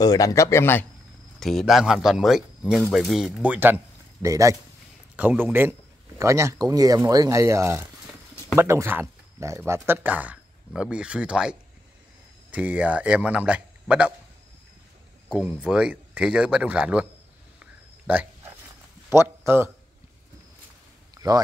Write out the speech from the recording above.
Ở đẳng cấp em này thì đang hoàn toàn mới, nhưng bởi vì bụi trần để đây không đụng đến có nhá, cũng như em nói ngay bất động sản đấy, và tất cả nó bị suy thoái thì em nó nằm đây bất động cùng với thế giới bất động sản luôn. Đây, Potter. Rồi.